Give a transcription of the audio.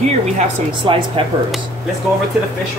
Here we have some sliced peppers. Let's go over to the fish.